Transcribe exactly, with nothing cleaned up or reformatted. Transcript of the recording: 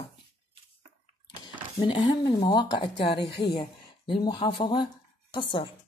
من أهم المواقع التاريخية للمحافظة قصر.